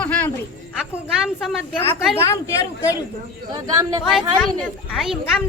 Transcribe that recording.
સાંભળી. આખું ગામ સમાજ ભેગું કર્યું. આખું ગામ ભેરું કર્યું હતું. ગામને તોય ગામને, હા, એમ ગામને.